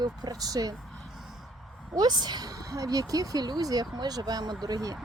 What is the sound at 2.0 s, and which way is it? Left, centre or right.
Speech, right.